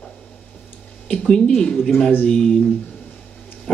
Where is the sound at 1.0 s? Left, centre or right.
Centre.